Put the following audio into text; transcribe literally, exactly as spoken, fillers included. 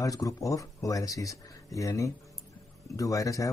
Group of viruses, यानी जो virus है।